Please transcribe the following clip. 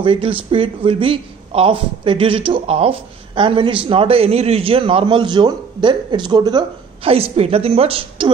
Vehicle speed will be off, reduced to off, and when it's not any region, normal zone, then it's go to the high speed, nothing but